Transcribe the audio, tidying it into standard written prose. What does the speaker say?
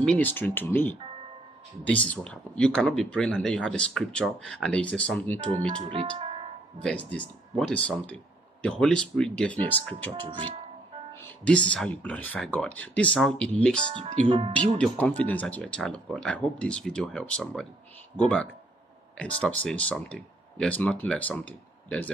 Ministering to me. This is what happened. You cannot be praying and then you have the scripture and then you say something told me to read verse this. What is something? The Holy Spirit gave me a scripture to read. This is how you glorify God. This is how it makes you, it will build your confidence that you're a child of God. I hope this video helps somebody. Go back and stop saying something. There's nothing like something. There's the